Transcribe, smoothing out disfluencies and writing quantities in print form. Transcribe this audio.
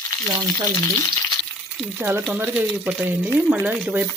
ఇలా ఉంచాలండి. ఇవి చాలా తొందరగా వేగిపోతాయండి. మళ్ళీ ఇటువైపు.